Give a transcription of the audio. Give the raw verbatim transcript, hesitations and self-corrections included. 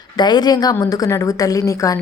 ధైర్యంగా ముందుకు నడువు తల్లి, నీకు.